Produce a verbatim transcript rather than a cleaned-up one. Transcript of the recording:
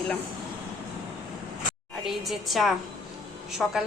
দিলাম। আর এই যে চা সকাল।